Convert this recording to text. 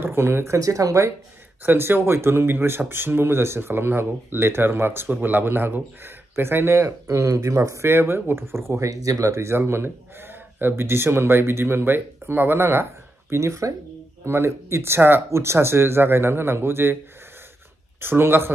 फोरखौ नोङो खनसे थांबाय, खनसेयाव हयथ' नों बिनिफ्राय साबसिनबो मोजांसिन खालामनो हागौ, लेटार मार्क्सफोरबो लाबोनो हागौ। बेखायनो बिमा बिफायाबो गथ'फोरखौहाय जेब्ला रिजाल्ट मोनो, बिदिसो मोनबाय बिदि मोनबाय माबा नाङा, बिनिफ्राय माने इस्सा उत्सासो जागायनानै होनांगौ जे थुलुंगाखां।